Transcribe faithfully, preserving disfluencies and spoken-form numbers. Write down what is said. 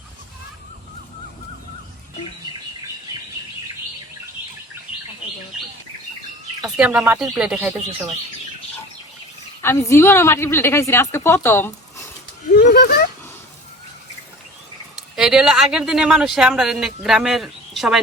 আজকে আমরা মাটির প্লেটে খাইতেছি সবাই। আমি জীবনে মাটির প্লেটে খাইছি না, আজকে প্রথম। এটা হলো আগের দিনে মানুষে আমরা গ্রামের সবাই।